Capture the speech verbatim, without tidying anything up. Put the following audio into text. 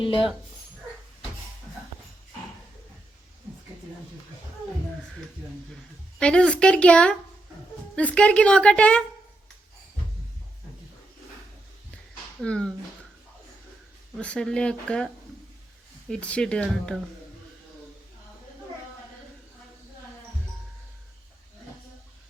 ഇല്ല. അതിന് നിസ്കരിക്കാ, നിസ്കരിക്ക് നോക്കട്ടെ. ഉം. മുസല്ലയൊക്കെ വിരിച്ചിടുകയാണ് കേട്ടോ.